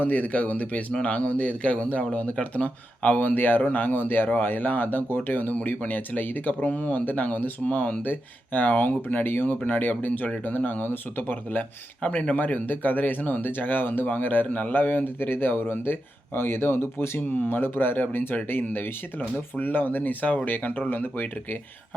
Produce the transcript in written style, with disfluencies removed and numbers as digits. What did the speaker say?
வந்து எதுக்காக வந்து பேசணும், நாங்கள் வந்து எதுக்காக வந்து அவளை வந்து கடத்தணும், அவள் வந்து யாரோ நாங்கள் வந்து யாரோ, எல்லாம் அதான் கோர்ட்டே வந்து முடிவு பண்ணியாச்சுல. இதுக்கப்புறமும் வந்து நாங்கள் வந்து சும்மா வந்து அவங்க பின்னாடி இவங்க பின்னாடி அப்படின்னு சொல்லிட்டு வந்து நாங்கள் வந்து சுத்த போகிறதில்ல அப்படின்ற மாதிரி வந்து கதிரேசன் வந்து ஜகா வந்து வாங்குறாரு. நல்லாவே வந்து தெரியுது அவர் வந்து ஏதோ வந்து பூசி மழுப்புறாரு அப்படின்னு சொல்லிட்டு. இந்த விஷயத்தில் வந்து ஃபுல்லாக வந்து நிஷாவுடைய கண்ட்ரோல் வந்து போயிட்டுருக்கு.